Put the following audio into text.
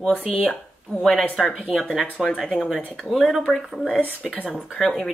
We'll see when I start picking up the next ones. I think I'm gonna take a little break from this because I'm currently reading